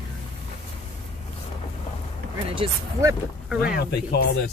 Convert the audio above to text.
We're gonna just flip around. I don't know if they call this.